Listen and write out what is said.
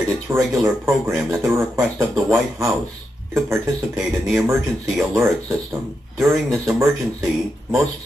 Its regular program at the request of the White House to participate in the emergency alert system. During this emergency, most